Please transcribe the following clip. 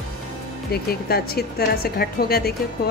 देखिए कितना अच्छी तरह से घट हो गया। देखिए खोआ।